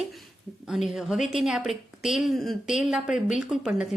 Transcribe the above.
અને હવે તેને આપણે તેલ આપણે બિલકુલ પણ નથી.